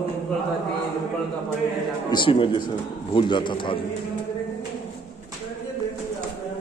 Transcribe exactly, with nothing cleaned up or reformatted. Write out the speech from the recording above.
इसी में जैसे भूल जाता था आदमी।